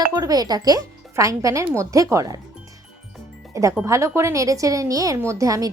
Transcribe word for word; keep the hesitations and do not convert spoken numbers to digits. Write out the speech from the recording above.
করবে এটাকে ফ্রাইং প্যানের মধ্যে করার। দেখো, ভালো করে নেড়ে চেড়ে নিয়ে এর মধ্যে আমি।